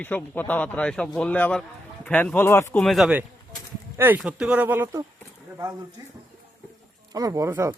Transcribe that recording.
এইসব কথাবার্তা এসব বললে আবার ফ্যান ফলোয়ার্স কমে যাবে। এই সত্যি করে বলো তো, আমার ভরসা।